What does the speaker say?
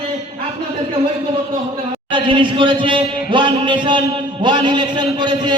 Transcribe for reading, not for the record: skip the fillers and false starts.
আপনাদেরকে ঐক্যবদ্ধ হতে হবে। জিনিস করেছে, one nation one election করেছে।